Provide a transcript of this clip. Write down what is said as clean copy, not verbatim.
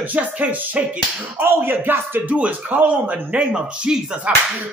Just can't shake it. All you got to do is call on the name of Jesus.